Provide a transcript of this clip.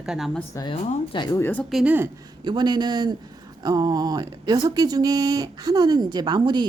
남았어요. 자, 요 6개는 이번에는 6개 중에 하나는 이제 마무리.